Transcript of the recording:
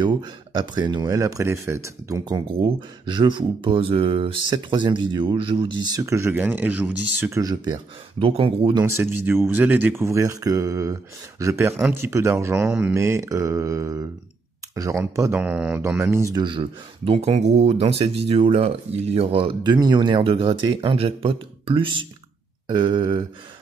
Après Noël, après les fêtes. Donc en gros, je vous pose cette troisième vidéo, je vous dis ce que je gagne et je vous dis ce que je perds. Donc en gros, dans cette vidéo, vous allez découvrir que je perds un petit peu d'argent, mais je rentre pas dans ma mise de jeu. Donc en gros, dans cette vidéo-là, il y aura deux millionnaires de grattés, un jackpot, plus